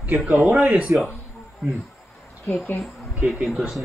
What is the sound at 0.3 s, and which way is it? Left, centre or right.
Speech, right.